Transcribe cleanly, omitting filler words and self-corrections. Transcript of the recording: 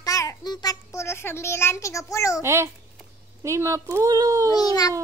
49, 30. 50.